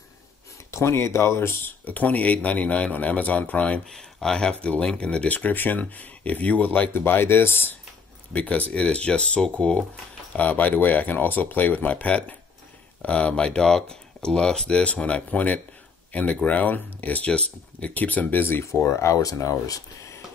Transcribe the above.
$28, $28.99 on Amazon Prime. I have the link in the description if you would like to buy this, because it is just so cool. By the way, I can also play with my pet. My dog loves this. When I point it in the ground, it keeps him busy for hours and hours.